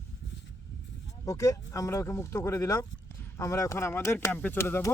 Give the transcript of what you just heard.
ওকে, আমরা ওকে মুক্ত করে দিলাম। আমরা এখন আমাদের ক্যাম্পে চলে যাব।